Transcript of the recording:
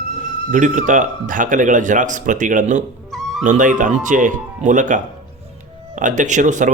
ದೃಢೀಕೃತ ದಾಖಲೆಗಳ ಜೆರಾಕ್ಸ್ ಪ್ರತಿಗಳನ್ನು ನೋಂದಾಯಿತ ಅಂಚೆ ಮೂಲಕ ಅಧ್ಯಕ್ಷರು, ಸರ್ವ.